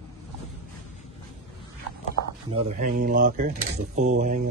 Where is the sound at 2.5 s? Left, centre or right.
Right.